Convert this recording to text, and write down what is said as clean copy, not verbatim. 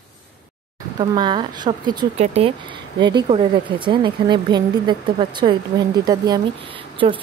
তো মা সব কিছু কেটে রেডি করে রেখেছেন। এখানে ভেন্ডি দেখতে পাচ্ছ, এই ভেন্ডিটা দিয়ে আমি।